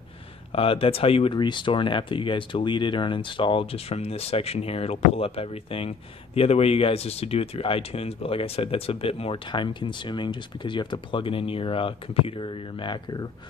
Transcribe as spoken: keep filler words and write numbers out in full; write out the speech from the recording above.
Uh, that's how you would restore an app that you guys deleted or uninstalled just from this section here. It'll pull up everything. The other way, you guys, is to do it through iTunes, but like I said, that's a bit more time consuming just because you have to plug it in your uh, computer or your Mac or